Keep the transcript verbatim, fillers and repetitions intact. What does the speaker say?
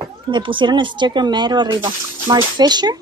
Le pusieron el sticker mero arriba. Mark Fisher.